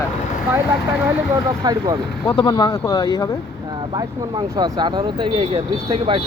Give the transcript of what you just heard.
6 লাখ টাকা হলে গরুটা ছাড়বো আমি। কত মণ ইয়ে হবে? 22 মণ মাংস আছে, 18 থেকে 20 থেকে 22।